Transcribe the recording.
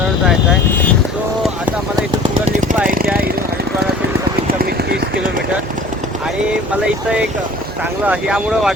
जायचं आहे. सो आता मला इथून पुढं लिफ्ट पाहायची आहे. इथून हरिद्वार असेल कमीत कमी 30 किलोमीटर. आणि मला इथं एक चांगलं यामुळं वाटतं.